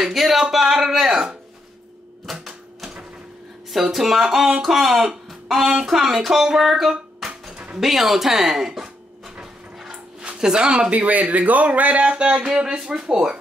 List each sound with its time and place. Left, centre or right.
0.0 s speech: centre
2.2 s typewriter: centre
3.7 s speech: centre
9.4 s a sound: centre
10.3 s speech: centre